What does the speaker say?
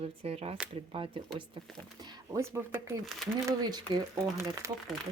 В цей раз придбати ось таку. Ось був такий невеличкий огляд покупок.